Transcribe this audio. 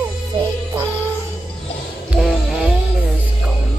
Primeiros.